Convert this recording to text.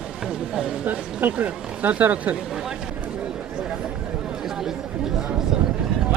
Sir, sir, ఒకసారి.